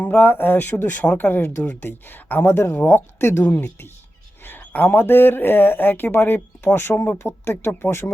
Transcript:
আমরা শুধু সরকারের দোষ দিই, আমাদের রক্তে দুর্নীতি, আমাদের একেবারে পশম, প্রত্যেকটা পশমে।